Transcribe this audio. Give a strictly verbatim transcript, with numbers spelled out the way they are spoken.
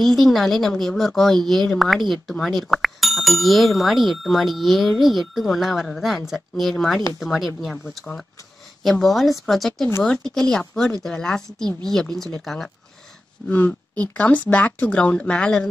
பில்டிங்னாலே நமக்கு எவ்வளோ இருக்கும்? ஏழு மாடி எட்டு மாடி இருக்கும். அப்போ ஏழு மாடி எட்டு மாடி, ஏழு எட்டு ஒன்றா வர்றது ஆன்சர். ஏழு மாடி எட்டு மாடி அப்படின்னு ஞாபகம் வச்சுக்கோங்க. A ball is projected vertically upward with velocity v அப்படின்னு சொல்லியிருக்காங்க. It comes back to ground. மேலேருந்து.